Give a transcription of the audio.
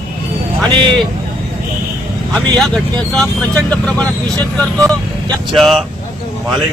आणि आम्ही या घटनेचा प्रचंड प्रमाणात निषेध करतो. च्या. मालेगाव.